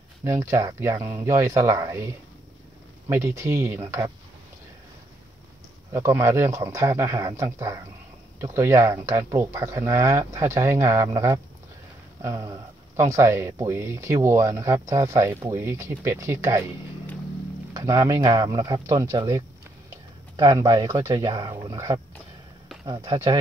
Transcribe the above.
เนื่องจากยังย่อยสลาย ไม่ได้ที่นะครับ แล้วก็มาเรื่องของธาตุอาหารต่างๆ ยกตัวอย่างการปลูกผักคะน้าถ้าจะให้งามนะครับ ต้องใส่ปุ๋ยขี้วัวนะครับ ถ้าใส่ปุ๋ยขี้เป็ดขี้ไก่ คะน้าไม่งามนะครับ ต้นจะเล็ก ก้านใบก็จะยาวนะครับ ถ้าจะให้